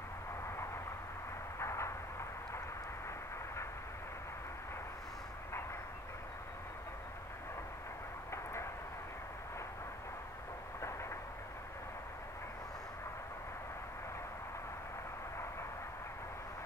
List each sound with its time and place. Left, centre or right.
1.6 s vehicle: left